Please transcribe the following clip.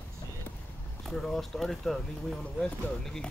That's where it all started though, nigga. We on the West though, nigga. You